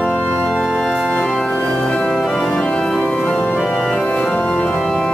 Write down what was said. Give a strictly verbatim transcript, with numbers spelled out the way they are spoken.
(no speech)